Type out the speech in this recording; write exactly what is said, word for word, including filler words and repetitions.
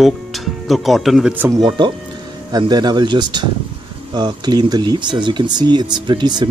Soaked the cotton with some water and then I will just uh, clean the leaves. As you can see, it's pretty simple.